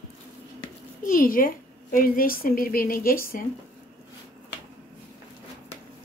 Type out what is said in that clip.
İyice özleşsin, birbirine geçsin.